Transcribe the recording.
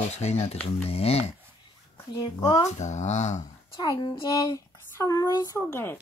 서인이한테 줬네. 그리고 멋지다. 자, 이제 선물 소개.